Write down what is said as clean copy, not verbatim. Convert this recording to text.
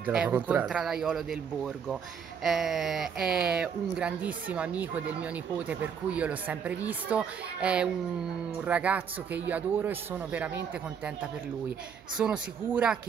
È un contradaiolo del borgo, è un grandissimo amico del mio nipote, per cui io l'ho sempre visto, è un ragazzo che io adoro e sono veramente contenta per lui. Sono sicura che